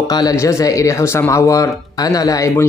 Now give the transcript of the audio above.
قال الجزائري حسام عوار: أنا لاعب.